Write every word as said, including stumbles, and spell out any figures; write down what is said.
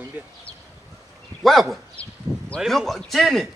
Wewe. Mwalimu. Yuko chini.